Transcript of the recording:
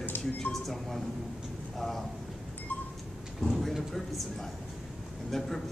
A future, someone who had a purpose in life. And that purpose